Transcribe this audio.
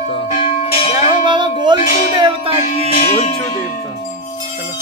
जय हो बाबा गोलचू देवता की। गोलचू देवता।